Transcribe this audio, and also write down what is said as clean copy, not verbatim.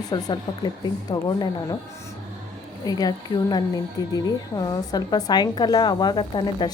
ಸ್ವಲ್ಪ ಸ್ವಲ್ಪ ಕ್ಲಿಪ್ಪಿಂಗ್ ತೊಗೊಂಡೆ ನಾನು. ಈಗ ಕ್ಯೂನಲ್ಲಿ ನಿಂತಿದ್ದೀವಿ. ಸ್ವಲ್ಪ ಸಾಯಂಕಾಲ ಅವಾಗ ತಾನೇ ದರ್ಶನ.